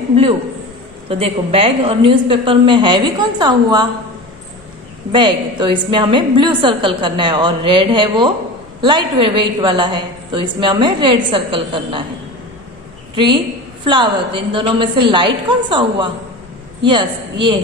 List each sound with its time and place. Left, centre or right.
1.0 s a woman's voice: right
5.1 s a woman's voice: centre
13.1 s a woman's voice: centre